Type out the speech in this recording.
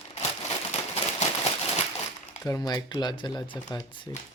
তোর মা একটু লজ্জা লজ্জা পাচ্ছে।